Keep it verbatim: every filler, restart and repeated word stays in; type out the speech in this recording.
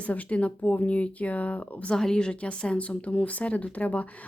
Завжди наповнюють е, взагалі життя сенсом, тому в середу треба.